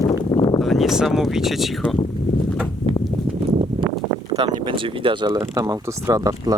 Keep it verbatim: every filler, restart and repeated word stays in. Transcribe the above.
Ale niesamowicie cicho. Tam nie będzie widać, ale tam autostrada w tle.